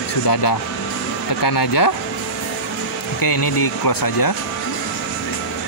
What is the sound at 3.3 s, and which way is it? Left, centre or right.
Speech, left.